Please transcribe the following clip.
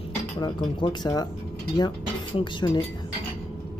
Voilà, comme quoi que ça a bien fonctionné.